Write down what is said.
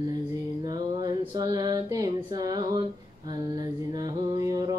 الذين هم عن صلاتهم ساهون الذين هم.